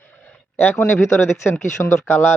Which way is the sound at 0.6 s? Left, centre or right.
Left.